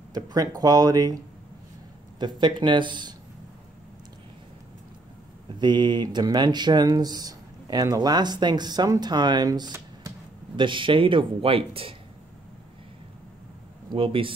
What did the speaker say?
The print quality, the thickness, the dimensions, and the last thing, sometimes the shade of white will be